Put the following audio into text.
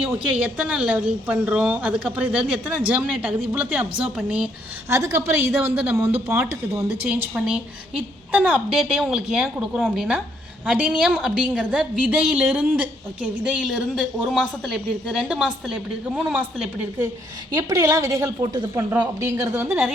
Okay, எத்தனை level பண்ணுறோம், அதுக்கப்புறம் இதை வந்து எத்தனை ஜெர்மினேட் ஆகுது, இவ்வளோத்தையும் அப்சர்வ் பண்ணி அதுக்கப்புறம் இதை வந்து நம்ம வந்து பாட்டுக்கு இதை வந்து சேஞ்ச் பண்ணி இத்தனை அப்டேட்டையும் உங்களுக்கு ஏன் கொடுக்குறோம் அப்படின்னா, அடினியம் அப்படிங்கிறத விதையிலிருந்து, ஓகே, விதையிலிருந்து ஒரு மாதத்தில் எப்படி இருக்குது, 2 மாதத்தில் எப்படி இருக்குது, 3 மாதத்தில் எப்படி இருக்குது, எப்படியெல்லாம் விதைகள் போட்டு இது பண்ணுறோம் அப்படிங்கிறது வந்து நிறைய.